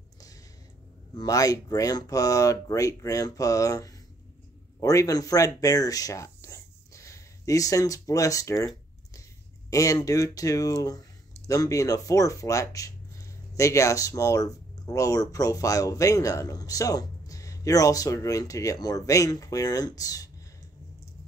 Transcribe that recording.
My grandpa, great-grandpa, or even Fred Bear shot. These things blister, and due to them being a four fletch, they got a smaller, lower profile vane on them. So you're also going to get more vane clearance.